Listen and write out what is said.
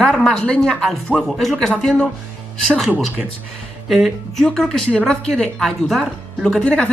Dar más leña al fuego. Es lo que está haciendo Sergio Busquets. Yo creo que si de verdad quiere ayudar, lo que tiene que hacer